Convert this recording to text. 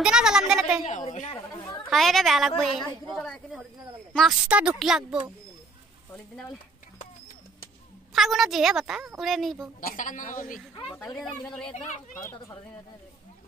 দিনা জ্বলাম দে নাতে। হয় দে, বেয়া লাগব, মস্ত দুখ লাগব। ফাগুনত যিহে বতাহ উৰে নিব। 10 টাকাত মান কৰিবি।